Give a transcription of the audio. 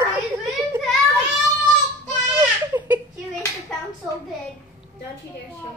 She raised the pound so big. Don't you dare show.